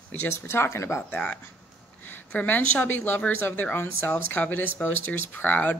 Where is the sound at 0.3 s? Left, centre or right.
Left.